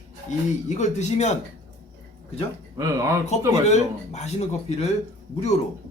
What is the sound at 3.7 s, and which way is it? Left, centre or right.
Speech, left.